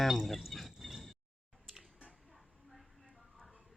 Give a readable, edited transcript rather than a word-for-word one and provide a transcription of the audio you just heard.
ามครับ